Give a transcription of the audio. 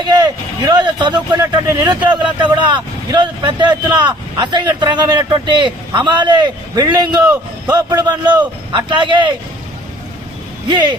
అలాగే ఈరోజు చదువుకున్నటువంటి నిరుద్యోగులంతా కూడా ఈరోజు పెద్ద ఎత్తున అసంఘటిత రంగమైనటువంటి హమాలి, బిల్డింగు, తోపుడు బండ్లు, అట్లాగే ఈ